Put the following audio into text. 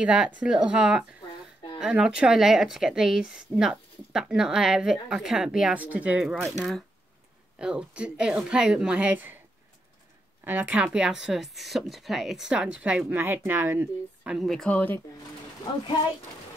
That's a little heart, and I'll try later to get these nut out of it. I can't be asked to do it right now. It'll play with my head, and I can't be asked for something to play. It's starting to play with my head now, and I'm recording. Okay.